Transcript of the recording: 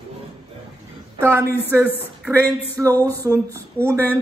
Dann ist es grenzlos und unendlich.